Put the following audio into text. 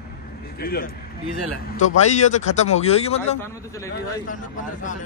Diesel है। तो भाई ये तो खत्म हो गई होगी मतलब। राजस्थान में तो चलेगी भाई।